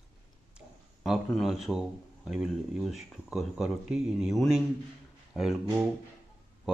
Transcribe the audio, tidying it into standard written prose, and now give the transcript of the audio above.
Afternoon also I will use sukka roti. In evening I will go.